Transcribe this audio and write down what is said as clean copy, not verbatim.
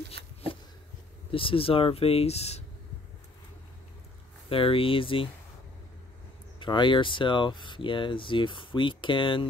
This is our vase. Very easy. Try yourself. Yes, if we can,